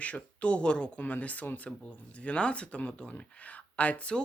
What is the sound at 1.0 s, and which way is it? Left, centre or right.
Speech, left.